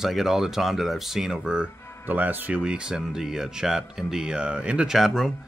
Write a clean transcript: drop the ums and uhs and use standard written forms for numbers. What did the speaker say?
I get all the time that I've seen over the last few weeks in the chat room.